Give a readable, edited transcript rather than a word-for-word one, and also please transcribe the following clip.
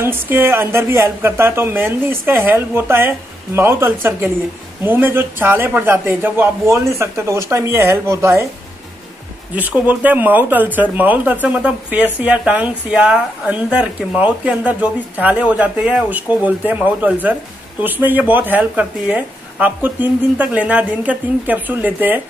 Lungs के अंदर भी हेल्प करता है। तो मेनली इसका हेल्प होता है माउथ अल्सर के लिए। मुंह में जो छाले पड़ जाते हैं, जब वो आप बोल नहीं सकते तो उस टाइम ये हेल्प होता है, जिसको बोलते हैं mouth ulcer. Mouth ulcer मतलब फेस या टंग्स या अंदर के माउथ के अंदर जो भी छाले हो जाते हैं उसको बोलते हैं माउथ अल्सर। तो उसमें ये बहुत हेल्प करती है। आपको 3 दिन तक लेना है, दिन के 3 कैप्सूल लेते हैं।